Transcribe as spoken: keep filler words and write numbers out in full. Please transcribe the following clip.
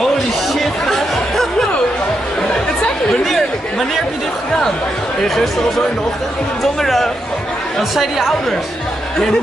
Holy shit, gast. Wow. Het zijn jullie Wanneer, wanneer heb je dit gedaan? Eergisteren of zo in de ochtend? Donderdag. Wat zeiden je ouders?